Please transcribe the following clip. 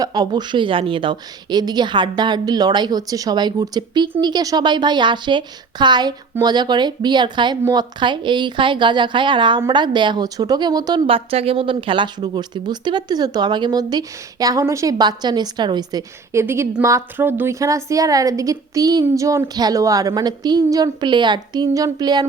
অবশ্যই জানিয়ে দাও। এদিকে হাড্ডাহাড্ডি লড়াই হচ্ছে, সবাই ঘুরছে। পিকনিকে সবাই ভাই আসে, খায়, মজা করে, বিয়ার খায়, মদ খায়, এই খায়, গাঁজা খায়। আর আমরা দেখো ছোটোকে মতন বাচ্চাকে মতন খেলা শুরু করছি, বুঝতে পারতেছো তো? আমাকে মধ্যে এখনও সেই বাচ্চা নেসটা রয়েছে। এদিকে মাত্র দুইখানা চেয়ার, আর এদিকে তিনজন খেলোয়াড়, মানে তিনজন প্লেয়ার, তিনজন প্লেয়ার।